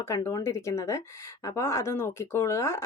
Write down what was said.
കണ്ടുകൊണ്ടിരിക്കുന്നത്. അപ്പോൾ അത് നോക്കിക്കോളുക.